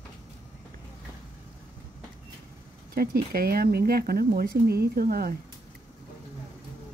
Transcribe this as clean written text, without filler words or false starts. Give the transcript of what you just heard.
Cho chị cái miếng gạc có nước muối sinh lý Thương ơi.